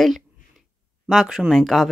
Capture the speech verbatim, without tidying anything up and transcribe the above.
Մաքրում ենք։